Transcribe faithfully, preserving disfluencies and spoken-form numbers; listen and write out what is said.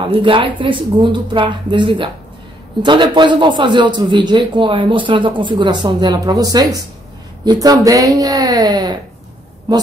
ligar e três segundos para desligar. Então depois eu vou fazer outro vídeo aí com, mostrando a configuração dela para vocês. E também é,